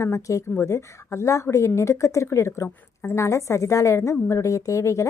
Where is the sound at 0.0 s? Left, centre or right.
Left.